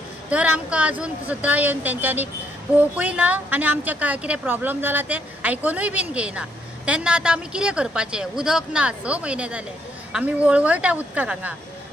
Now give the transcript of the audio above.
तर आमकां अजून सुद्दां येवन तेंच्यांनी पळोवकूय ना आनी आमचें काय कितें प्रॉब्लम जाला तें आयकुनूय बीन घेयना. तेन्ना आतां आमी कितें करपाचें? उदक ना, 6 म्हयने जाले आमी वळवळटा उदकाक हांगा.